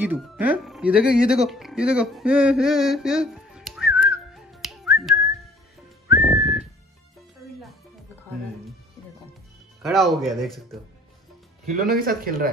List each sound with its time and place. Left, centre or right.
0.0 s speech: centre
6.2 s whistling: centre
9.8 s speech: centre
11.8 s speech: right